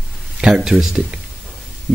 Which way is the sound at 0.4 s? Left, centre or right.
Centre.